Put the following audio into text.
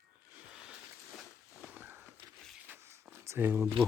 Це його.